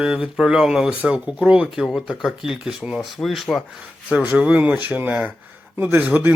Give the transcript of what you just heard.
Відправляв на веселку кроликів. Ось така кількість у нас вийшла. Це вже вимочене. Ну, десь годину.